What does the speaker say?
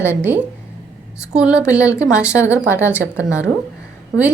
అండి. స్కూల్లో పిల్లలకి మాస్టర్ గారు పాఠాలు చెప్తున్నారు. వీళ్ళు.